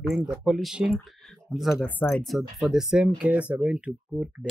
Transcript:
Doing the polishing on this other side. So for the same case, you're going to put the